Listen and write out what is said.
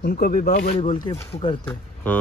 उनको भी बाहुबली बोल के पुकारते।